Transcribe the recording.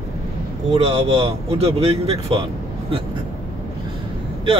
Oder aber unter Bregen wegfahren. Ja,